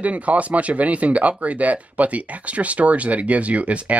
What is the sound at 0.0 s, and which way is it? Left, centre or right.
Speech, right.